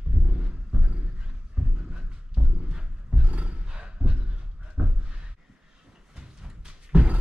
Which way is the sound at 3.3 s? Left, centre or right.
Right.